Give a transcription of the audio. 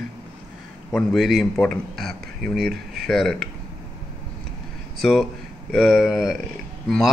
One very important app, you need SHAREit. So.